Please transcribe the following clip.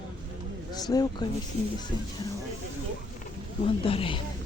Сливка 80 гривень. Мандарин.